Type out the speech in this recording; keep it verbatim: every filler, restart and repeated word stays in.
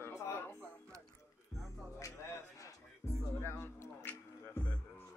Slow down. That's that.